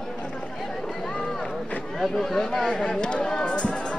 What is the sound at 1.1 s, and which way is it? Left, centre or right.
Run, left.